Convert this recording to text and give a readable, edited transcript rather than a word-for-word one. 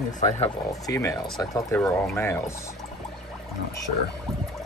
If I have all females. I thought they were all males. I'm not sure.